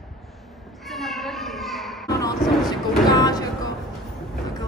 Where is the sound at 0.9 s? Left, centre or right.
Centre.